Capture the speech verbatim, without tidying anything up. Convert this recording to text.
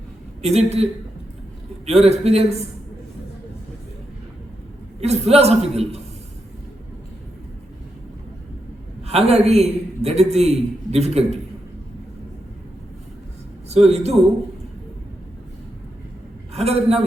Is it your experience? It is philosophical. ಹಾಗಾಗಿ that is the difficulty. So ಇದು ಹಾಗಾದರೆ ನಾವು.